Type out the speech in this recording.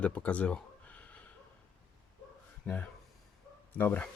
Pokazywał. Nie. Dobra.